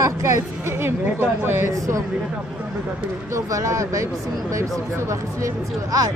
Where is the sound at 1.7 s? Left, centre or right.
Right.